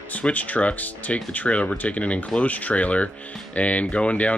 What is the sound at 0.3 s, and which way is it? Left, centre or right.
Speech, left.